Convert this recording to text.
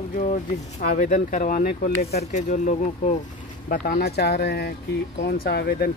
जो आवेदन करवाने को लेकर के जो लोगों को बताना चाह रहे हैं कि कौन सा आवेदन।